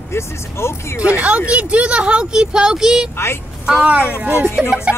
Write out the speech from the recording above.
This is Oki right here. Can Oki do the hokey pokey? I don't know if Oki knows how.